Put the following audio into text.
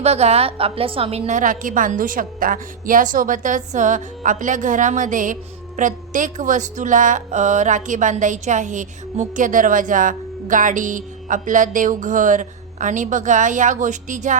बघा, आपल्या स्वामींना राखी बांधू शकता. यासोबतच आपल्या घरामध्ये प्रत्येक वस्तूला राखी बांधायची आहे. मुख्य दरवाजा, गाडी, आपला देवघर आणि बघा या गोष्टी ज्या.